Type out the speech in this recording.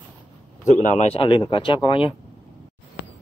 Dự nào này sẽ lên được cá chép các bác nhé.